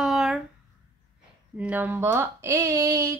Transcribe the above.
Number 8.